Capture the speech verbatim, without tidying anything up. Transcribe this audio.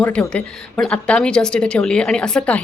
ठेवते, पण आत्ता मी जस्ट इथे ठेवली आहे आणि असं काही.